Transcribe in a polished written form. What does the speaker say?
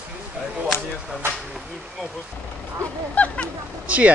Ce